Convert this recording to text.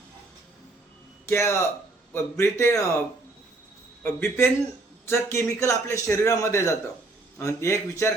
बिपेनचं chemical आपल्या शरीरामध्ये जातं. आणि एक विचार.